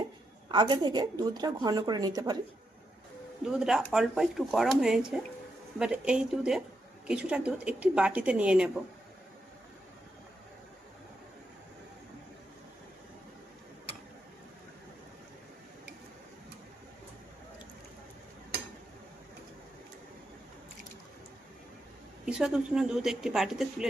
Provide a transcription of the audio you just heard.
আগে থেকে দুধটা ঘন করে নিতে পারি। দুধটা অল্প একটু গরম হয়েছে, এবার এই দুধের কিছুটা দুধ একটি বাটিতে নিয়ে নেব। ঈষৎ উষ্ণ দুধ একটি বাটিতে তুলে।